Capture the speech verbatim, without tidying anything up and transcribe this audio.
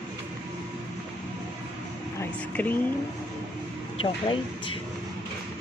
Ice cream, chocolate.